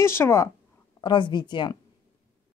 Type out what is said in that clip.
Дальнейшего развития.